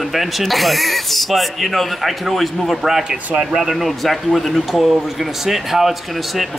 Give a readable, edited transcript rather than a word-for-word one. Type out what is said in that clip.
Invention, but you know, I could always move a bracket, so I'd rather know exactly where the new coilover is going to sit, how it's going to sit.